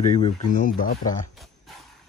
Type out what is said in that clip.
Creio eu que não dá pra.